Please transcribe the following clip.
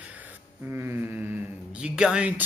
You're going